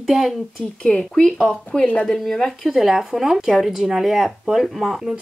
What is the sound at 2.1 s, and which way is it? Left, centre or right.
Speech, centre.